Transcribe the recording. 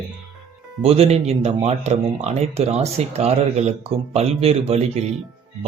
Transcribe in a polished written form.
புதனின் இந்த மாற்றமும் அனைத்து ராசிக்காரர்களுக்கும் பல்வேறு வழிகளில்.